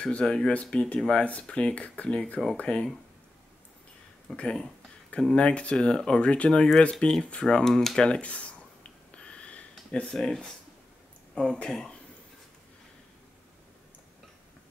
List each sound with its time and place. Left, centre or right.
0.2 s speech: centre
4.4 s speech: centre
8.2 s speech: left
9.1 s a sound: left
10.1 s speech: centre
11.3 s speech: centre